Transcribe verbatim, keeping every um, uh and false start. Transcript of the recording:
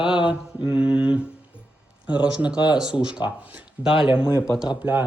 М, рушника сушка. Далі ми потрапляємо.